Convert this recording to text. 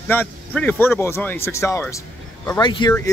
Not pretty affordable, it's only $6. But right here